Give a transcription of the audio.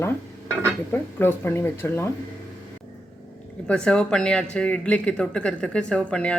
இப்போ க்ளோஸ் பண்ணி வச்சிடலாம். இப்போ சர்வ் பண்ணியாச்சு. இட்லிக்கு தொட்டுக்கிறதுக்கு சர்வ் பண்ணியாச்சு.